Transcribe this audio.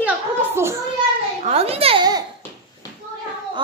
야, 꺼졌어. 안 돼.